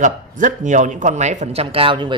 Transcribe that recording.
Gặp rất nhiều những con máy phần trăm cao nhưng về.